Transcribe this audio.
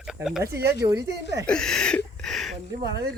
എന്താ ചെയ്യാ, ജോലി ചെയ്യണ്ടേ? വണ്ടി മഴ.